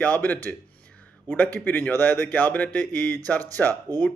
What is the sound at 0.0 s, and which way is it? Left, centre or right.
Speech, left.